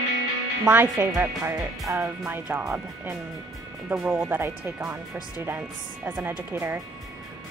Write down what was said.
My favorite part of my job and the role that I take on for students as an educator.